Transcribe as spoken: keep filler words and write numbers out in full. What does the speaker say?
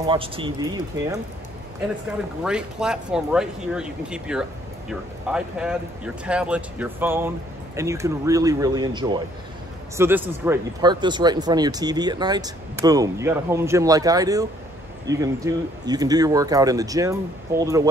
Watch T V, you can. And it's got a great platform right here. You can keep your, your iPad, your tablet, your phone, and you can really, really enjoy. So this is great. You park this right in front of your T V at night, boom. You got a home gym like I do. You can do, you can do your workout in the gym, fold it away.